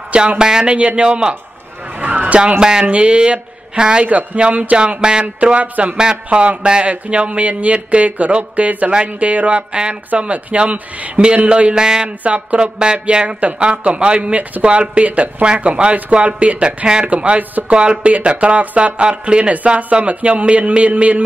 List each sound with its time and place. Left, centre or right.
0.4 s speech: centre
0.7 s speech: right
2.0 s music: right
2.6 s speech: centre
4.1 s speech: right
5.4 s speech: right
5.9 s speech: right
12.2 s speech: right
12.7 s speech: right